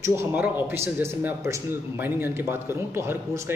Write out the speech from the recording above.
जो हमारा ऑफिशियल, जैसे मैं पर्सनल माइनिंग ज्ञान की बात करूं तो हर कोर्स का।